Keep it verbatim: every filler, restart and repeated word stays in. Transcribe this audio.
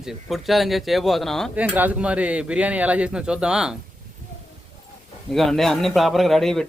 Food challenge చేయబోతున్నాం. రాజకుమారి బిర్యానీ ఎలా చేసిందో చూద్దామా? ఇదిగోండి, అన్ని ప్రాపర్గా రెడీ.